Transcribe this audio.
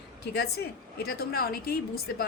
ঠিক আছে? এটা তোমরা অনেকেই বুঝতে পারো।